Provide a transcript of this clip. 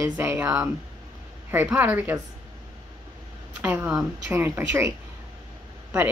Is a Harry Potter because I have trainers my tree. But